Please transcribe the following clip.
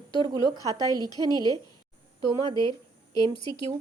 উত্তরগুলো খাতায় লিখে নিলে তোমাদের এমসিকিউ।